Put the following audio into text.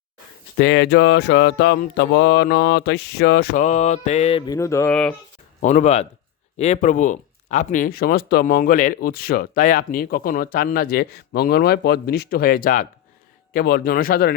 তেজ শতম তব ন তস্য সতে বিনুদ। অনুবাদ: এ প্রভু, আপনি সমস্ত মঙ্গলের উৎস, তাই আপনি কখনো চান না যে মঙ্গলময় পথ বিনষ্ট হয়ে যাক। কেবল জনসাধারণের।